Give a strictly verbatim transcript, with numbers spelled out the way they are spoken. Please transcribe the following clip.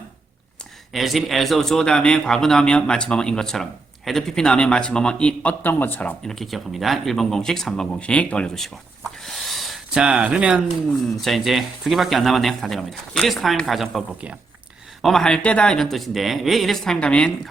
as if, as though, so 다음에 과거 나오면 마치 뭐뭐인 것처럼, had pp 나오면 마치 뭐뭐이 어떤 것처럼 이렇게 기억합니다. 일 번 공식, 삼 번 공식 떠올려주시고. 자, 그러면 자, 이제 두 개밖에 안 남았네요. 다 돼갑니다. It is time 가정법 볼게요. 뭐뭐 할 때다 이런 뜻인데 왜 it is time 다음엔